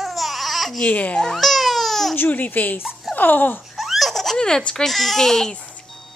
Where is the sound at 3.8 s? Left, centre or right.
Centre.